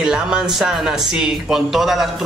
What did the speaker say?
La manzana, sí, con todas las